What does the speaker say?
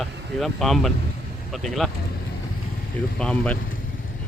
இதுதான் பாம்பன், பார்த்தீங்களா? இது பாம்பன்.